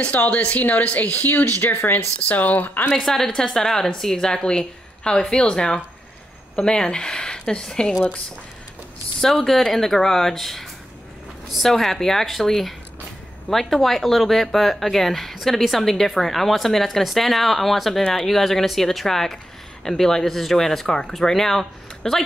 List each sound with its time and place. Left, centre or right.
0.0 s a woman's voice: left
2.9 s speech: centre
9.2 s speech: centre